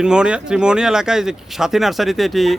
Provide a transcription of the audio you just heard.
ত্রিমোহনী এলাকায় যে সাথী নার্সারিতে এটি।